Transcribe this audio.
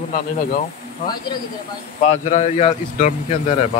बनाने लगा हूँ। हाँ? बाजरा किधर है? बाजरा यार इस ड्रम के अंदर है।